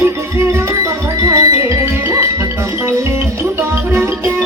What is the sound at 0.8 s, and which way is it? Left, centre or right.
Music, right.